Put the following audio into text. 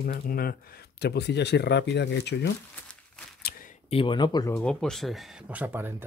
Una chapucilla así rápida que he hecho yo. Y bueno, pues luego pues aparenta.